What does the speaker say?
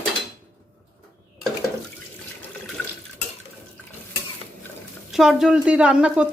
চটজলদি রান্না করতে।